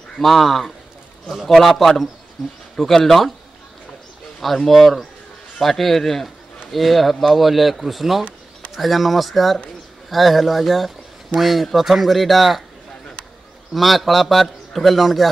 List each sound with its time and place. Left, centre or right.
0.2 s speech: centre
4.6 s speech: centre
13.7 s speech: centre